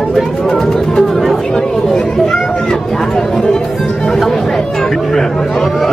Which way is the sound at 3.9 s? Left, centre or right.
Centre.